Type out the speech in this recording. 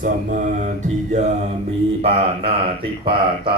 Samādiyāmi. Pāṇātipātā